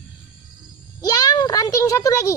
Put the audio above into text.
Yang ranting satu lagi.